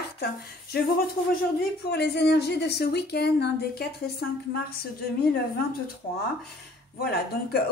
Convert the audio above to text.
Je vous retrouve aujourd'hui pour les énergies de ce week-end, des 4 et 5 mars 2023. Voilà, donc.